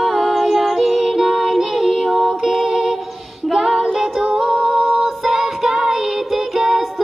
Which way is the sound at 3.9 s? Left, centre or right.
Centre.